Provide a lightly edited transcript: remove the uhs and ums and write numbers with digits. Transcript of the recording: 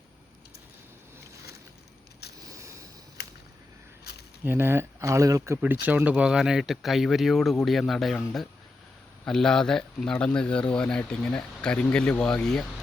ഇങ്ങനെ ആളുകൾക്ക് പിടിച്ചുകൊണ്ട് പോകാനായിട്ട് കൈവരിയോട് കൂടിയ നടയുണ്ട്. അല്ലാതെ നടന്നു കയറുവാനായിട്ടിങ്ങനെ കരിങ്കല്ല് പാകിയ.